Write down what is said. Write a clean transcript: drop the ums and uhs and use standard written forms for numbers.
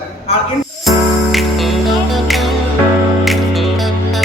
আর।